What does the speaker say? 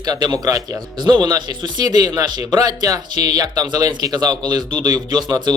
Демократія. Знову наші сусіди, наші браття, чи як там Зеленський казав, коли з Дудою в дьосна.